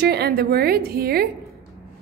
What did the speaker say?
And the word here.